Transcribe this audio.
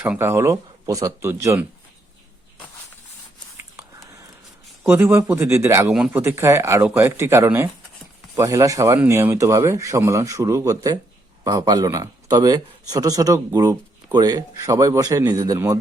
সংখ্যা হলো 75 জন। কতিপয় প্রতিনিধির আগমন প্রতীক্ষায় আরও কয়েকটি কারণে পহেলা শাবান নিয়মিতভাবে সম্মেলন শুরু করতে পারল না। তবে ছোট ছোট গ্রুপ করে সবাই বসে নিজেদের মধ্যে।